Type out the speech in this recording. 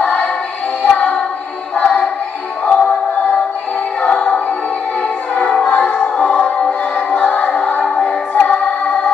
Might be young, we might be poor, but we know we deserve much more than what our parents have.